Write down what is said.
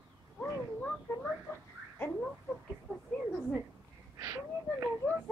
Ay, no, Carlota, hermoso, ¿qué está haciéndose? Comiendo una rosa.